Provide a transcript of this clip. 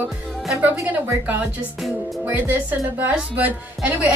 I'm probably gonna work out just to wear this sa labas. But anyway,